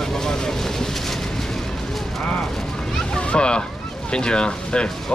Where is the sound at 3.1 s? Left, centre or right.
Left.